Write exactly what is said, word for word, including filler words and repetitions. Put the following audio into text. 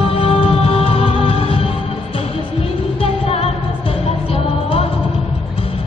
Destellos mil de la constelación.